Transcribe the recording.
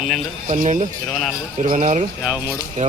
12 12 24 24 53.